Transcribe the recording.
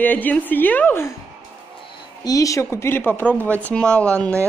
Один съел. И еще купили попробовать маланез.